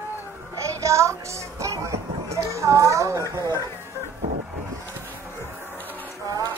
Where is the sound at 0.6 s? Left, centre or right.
Right.